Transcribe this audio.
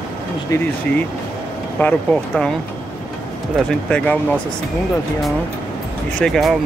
Nos dirigir para o portão para a gente pegar o nosso segundo avião e chegar ao